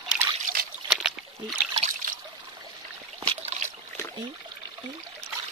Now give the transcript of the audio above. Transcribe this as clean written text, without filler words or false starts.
哎，哎，哎。